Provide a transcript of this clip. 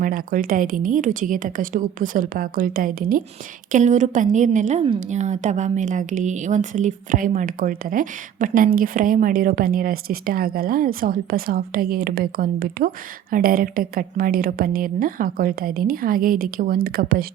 ಮಾಡಿ ಹಾಕ್ಕೊಳ್ತಾ ಇದ್ದೀನಿ. ರುಚಿಗೆ ತಕ್ಕಷ್ಟು ಉಪ್ಪು ಸ್ವಲ್ಪ ಹಾಕ್ಕೊಳ್ತಾ ಇದ್ದೀನಿ. ಕೆಲವರು ಪನ್ನೀರ್ನೆಲ್ಲ ತವಾ ಮೇಲಾಗಲಿ ಒಂದ್ಸಲ ಫ್ರೈ ಮಾಡ್ಕೊಳ್ತಾರೆ. ಬಟ್ ನನಗೆ ಫ್ರೈ ಮಾಡಿರೋ ಪನ್ನೀರ್ ಅಷ್ಟಿಷ್ಟ ಆಗಲ್ಲ, ಸ್ವಲ್ಪ ಸಾಫ್ಟಾಗಿ ಇರಬೇಕು ಅಂದ್ಬಿಟ್ಟು ಡೈರೆಕ್ಟಾಗಿ ಕಟ್ ಮಾಡಿರೋ ಪನ್ನೀರನ್ನ ಹಾಕ್ಕೊಳ್ತಾ ಇದ್ದೀನಿ. ಹಾಗೆ ಇದಕ್ಕೆ 1 ಕಪ್ಪಷ್ಟು.